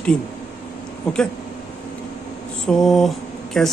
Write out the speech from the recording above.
Okay, so कैसे।